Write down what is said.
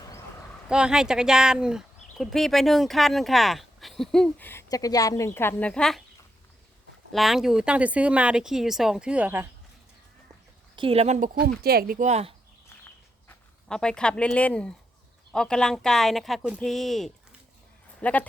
ก็ให้จักรยานคุณพี่ไปหนึ่งคันค่ะ จักรยานหนึ่งคันนะคะ ล้างอยู่ตั้งแต่ซื้อมาได้ขี่อยู่สองเทื่อค่ะ ขี่แล้วมันบคุ้มแจกดีกว่า เอาไปขับเล่นๆ ออกกำลังกายนะคะ คุณพี่ แล้วก็